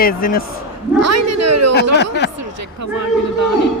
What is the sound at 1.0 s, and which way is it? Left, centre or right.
Speech, right.